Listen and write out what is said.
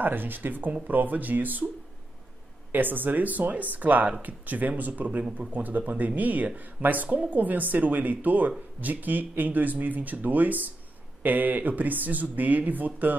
A gente teve como prova disso essas eleições, claro que tivemos o problema por conta da pandemia, mas como convencer o eleitor de que em 2022 eu preciso dele votando?